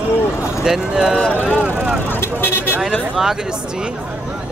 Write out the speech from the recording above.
Denn die eine Frage ist die,